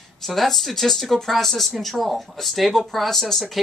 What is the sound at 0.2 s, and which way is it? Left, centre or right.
Speech, centre.